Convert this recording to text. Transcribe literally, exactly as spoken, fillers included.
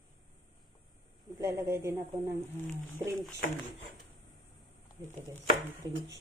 Maglalagay din ako ng uh, green chili. Ito guys, yung green chili.